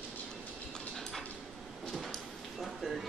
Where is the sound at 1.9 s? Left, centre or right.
Centre.